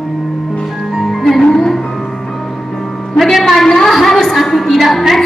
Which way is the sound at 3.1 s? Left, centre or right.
Centre.